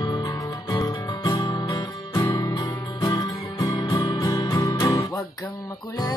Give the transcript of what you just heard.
Huwag kang makulit.